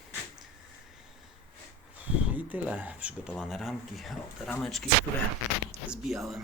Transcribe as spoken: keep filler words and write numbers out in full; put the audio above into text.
I tyle. Przygotowane ramki. O, te rameczki, które zbijałem.